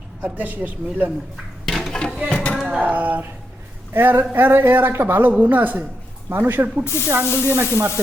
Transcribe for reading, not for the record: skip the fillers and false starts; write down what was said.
আর দেশি হাঁস মিলানো। আর এর এর এর একটা ভালো গুণ আছে, মানুষের পুটকিতে আঙ্গুল দিয়ে নাকি মারতে।